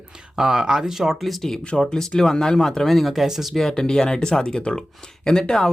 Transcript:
ആദ്യം short list ചെയ്യും. Short ലിസ്റ്റിൽ വന്നാൽ മാത്രമേ നിങ്ങൾക്ക് SSB attend ചെയ്യാനായിട്ട് സാധിക്കത്തുള്ളൂ. എന്നിട്ട് ആ